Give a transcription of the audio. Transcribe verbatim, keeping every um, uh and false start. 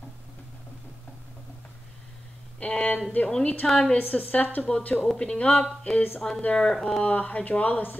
And the only time it's susceptible to opening up is under uh, hydrolysis.